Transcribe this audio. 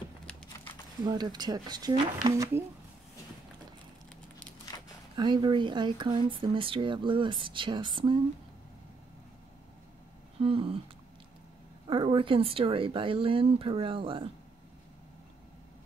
A lot of texture, maybe. Ivory Icons, The Mystery of Louis Chessman. Artwork and Story by Lynn Perella.